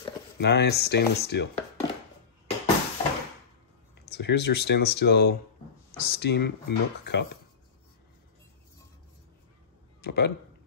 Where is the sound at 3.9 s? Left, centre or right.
Left.